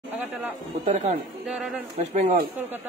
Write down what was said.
Agartala, Uttarakhand, Dehradun, West Bengal, Kolkata.